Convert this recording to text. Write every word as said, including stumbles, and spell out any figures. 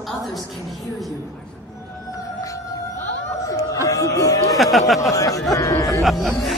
Others can hear you.